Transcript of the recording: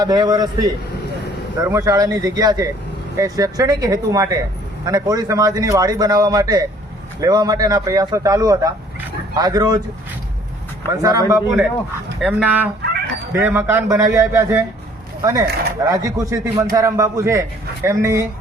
2 વર્ષથી ધર્મશાળાની જગ્યા છે એ શૈક્ષણિક હેતુ માટે અને કોળી સમાજની વાડી બનાવવા માટે લેવા માટેના પ્રયાસો ચાલુ હતા. આજરોજ મનસારામ બાપુને એમના બે મકાન બનાવી આપ્યા છે અને રાજી ખુશીથી મનસારામ બાપુ છે એમની.